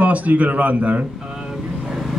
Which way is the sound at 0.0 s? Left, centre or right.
Right.